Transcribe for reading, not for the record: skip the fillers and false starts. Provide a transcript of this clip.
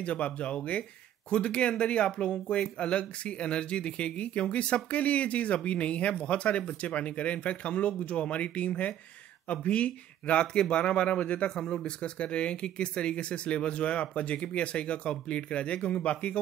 जब आप जाओगे खुद के अंदर ही आप लोगों को एक अलग सी एनर्जी दिखेगी, क्योंकि सबके लिए ये चीज़ अभी नहीं है। बहुत सारे बच्चे पैनिक कर रहे हैं। इनफैक्ट हम लोग जो हमारी टीम है अभी रात के 12-12 बजे तक हम लोग डिस्कस कर रहे हैं कि किस तरीके से सिलेबस जो है आपका JKPSI का कंप्लीट करा जाए, क्योंकि बाकी का।